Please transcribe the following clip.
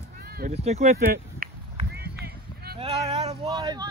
Way to stick with it.